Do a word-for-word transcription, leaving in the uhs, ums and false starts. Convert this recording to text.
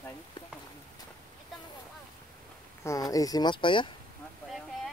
Ahí estamos. Ah, ¿y si más para allá? Más para allá.